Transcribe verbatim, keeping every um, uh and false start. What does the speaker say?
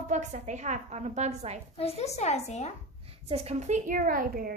Books that they have on A Bug's Life. What is this, Isaiah? It says complete your library.